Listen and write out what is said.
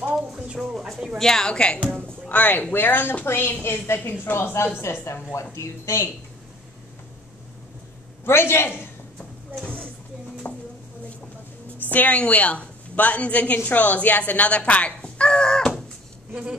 Oh, control. I thought you were Yeah, okay. All right, where on the plane is the control subsystem? What do you think? Bridget! Like the steering wheel or like the buttons. Steering wheel. Buttons and controls. Yes, another part.